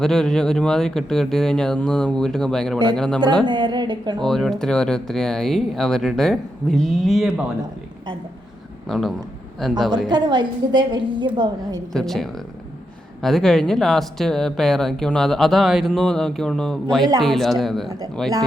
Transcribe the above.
അവർ ഒരുമാതിരി കെട്ട് കെട്ടി കഴിഞ്ഞാൽ അതൊന്ന് നമുക്ക് ഊരിയെടുക്കാൻ ഭയങ്കര പാടാണ്. അങ്ങനെ നമ്മൾ നേരം എടുക്കണം. ഓരോരുത്തരെ ഓരോരുത്തരെയായി അവരുടെ വലിയ ഭവനത്തിലേക്ക് നമ്മൾ എന്താ പറയുക, അവർക്കത് വലിയ ഭവനമായിരിക്കും. തീർച്ചയായും. അത് കഴിഞ്ഞ് ലാസ്റ്റ് പെയർ എനിക്ക് തോന്നുന്നു അതായിരുന്നു എനിക്ക് തോന്നുന്നു വൈറ്റ് ടെയിൽ. അതെ, വൈറ്റ്.